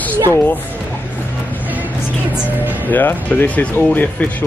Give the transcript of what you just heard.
Store. It's kids. Yeah, but this is all the official